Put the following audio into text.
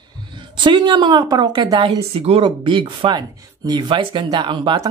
So yun nga mga kaparokya, dahil siguro big fan ni Vice Ganda ang batang